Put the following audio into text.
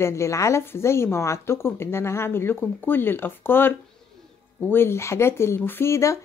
للعلف، زي ما وعدتكم ان أنا هعمل لكم كل الأفكار والحاجات المفيدة.